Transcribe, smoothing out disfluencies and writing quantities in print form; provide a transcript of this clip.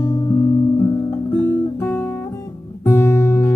(no speech)